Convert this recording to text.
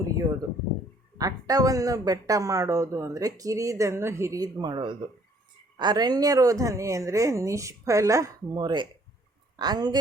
ಹುರಿಯೋದು. ಅಟ್ಟವನ್ನು ಬೆಟ್ಟ ಮಾಡೋದು ಅಂದರೆ ಕಿರಿದನ್ನು ಹಿರಿದು ಮಾಡೋದು. ಅರಣ್ಯ ರೋಧನೆ ಅಂದರೆ ನಿಷ್ಫಲ ಮೊರೆ. ಅಂಗೈ.